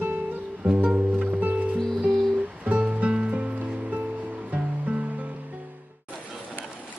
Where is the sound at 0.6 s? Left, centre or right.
Right.